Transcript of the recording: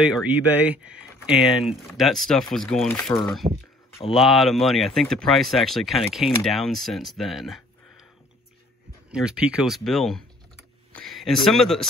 Or eBay, and that stuff was going for a lot of money. I think the price actually kind of came down since then. There's Pecos Bill. And some of the